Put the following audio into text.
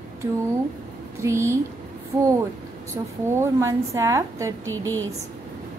2, 3, 4. So 4 months have 30 days.